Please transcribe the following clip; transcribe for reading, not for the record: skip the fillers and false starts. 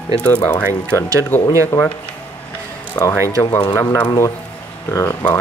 Bên tôi bảo hành chuẩn chất gỗ nhé các bác. Bảo hành trong vòng 5 năm luôn. Bảo.